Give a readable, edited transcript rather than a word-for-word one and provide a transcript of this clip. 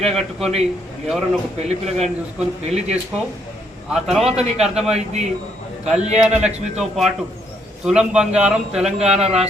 కట్టుకొని ఎవరన్నా ఒక పెళ్లి పిల్లగాన్ని చూసుకొని పెళ్లి చేసుకో. ఆ తర్వాత నీకు అర్థమైంది, కళ్యాణ లక్ష్మితో పాటు తులం బంగారం తెలంగాణ రాష్ట్ర.